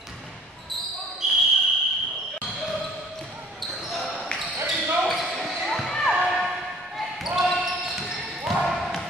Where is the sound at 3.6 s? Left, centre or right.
Centre.